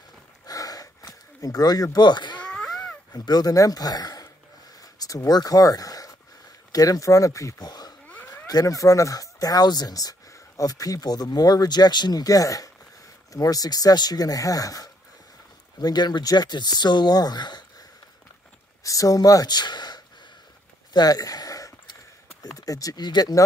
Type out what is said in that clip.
and grow your book and build an empire is to work hard, get in front of people, get in front of thousands of people. The more rejection you get, the more success you're gonna have. I've been getting rejected so long, so much, that you get numb.